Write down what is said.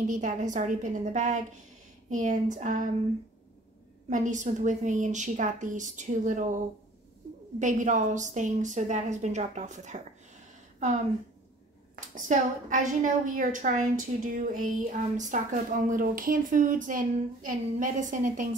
That has already been in the bag. And my niece went with me and she got these two little baby dolls things, so that has been dropped off with her. So as you know, we are trying to do a stock up on little canned foods and medicine and things.